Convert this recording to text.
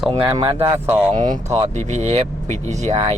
ส่งงานมาสด้า2ถอด DPF ปิด EGR.